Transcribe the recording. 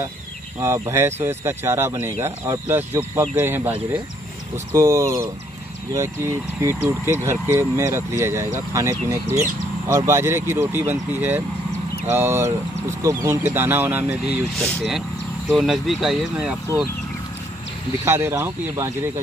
भैंस वैस का चारा बनेगा और प्लस जो पक गए हैं बाजरे उसको जो है कि पीट उट के घर के में रख लिया जाएगा खाने पीने के लिए। और बाजरे की रोटी बनती है और उसको भून के दाना वाना में भी यूज करते हैं। तो नज़दीक आइए, मैं आपको दिखा दे रहा हूँ कि ये बाजरे का।